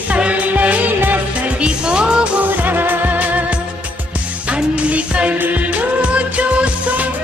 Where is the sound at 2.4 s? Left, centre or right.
Right.